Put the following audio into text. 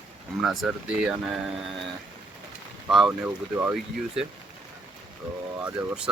હમણાં શરદી અને તાવ ને એવું બધું આવી ગયું છે. તો આજે વરસાદ.